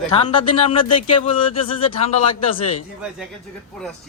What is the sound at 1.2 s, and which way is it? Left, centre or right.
Speech, centre.